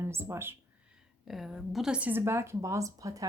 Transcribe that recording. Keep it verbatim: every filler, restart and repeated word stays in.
Var. Ee, bu da sizi belki bazı patern